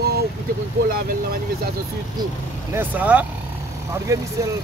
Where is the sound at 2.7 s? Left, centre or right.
Centre.